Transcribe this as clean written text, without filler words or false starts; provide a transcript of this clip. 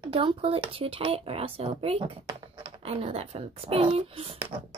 Don't pull it too tight or else it will break. I know that from experience.